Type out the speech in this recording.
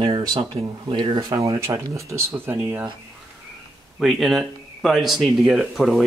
There or something later if I want to try to lift this with any weight in it. But I just need to get it put away.